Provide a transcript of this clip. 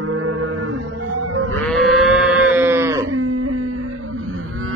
(no speech)